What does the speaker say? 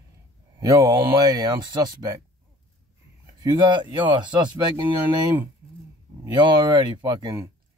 Yo, almighty, I'm suspect. If you got, yo, a suspect in your name, you're already fucking.